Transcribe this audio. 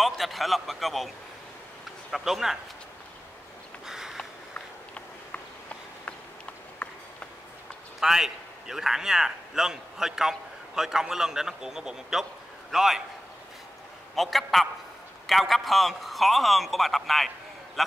Tốt cho thể lực và cơ bụng. Tập đúng nè. Tay giữ thẳng nha, lưng hơi cong cái lưng để nó cuộn cái bụng một chút. Rồi, một cách tập cao cấp hơn, khó hơn của bài tập này là